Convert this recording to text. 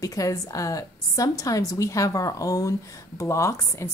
Because sometimes we have our own blocks and